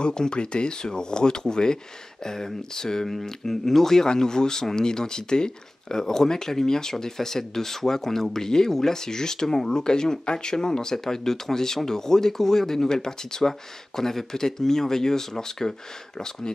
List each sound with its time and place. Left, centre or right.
0.0 s speech: left